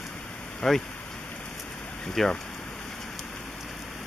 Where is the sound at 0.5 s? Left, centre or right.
Centre.